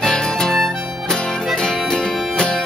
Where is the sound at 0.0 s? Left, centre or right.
Centre.